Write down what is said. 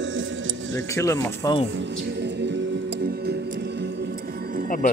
They're killing my phone. How about